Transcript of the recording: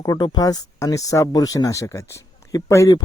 Monocrotophos आणि साप बुरशीनाशकाची ही पहिली.